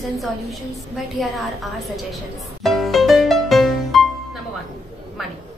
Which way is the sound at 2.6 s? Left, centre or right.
Centre.